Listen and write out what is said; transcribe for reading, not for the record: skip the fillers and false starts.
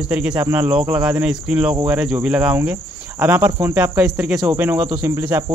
इस तरीके से अपना लॉक लगा देना, स्क्रीन लॉक वगैरह जो भी लगा होंगे। अब यहाँ पर फ़ोन पे आपका इस तरीके से ओपन होगा तो सिंपली से आपको।